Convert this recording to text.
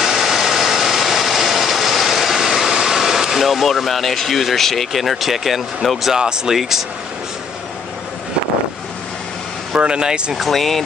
No motor mount issues or shaking or ticking, no exhaust leaks. Burning nice and clean.